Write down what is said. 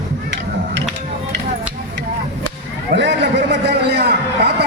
விளையாட்டுல பெருமை தேவை இல்லையா? தாத்தா.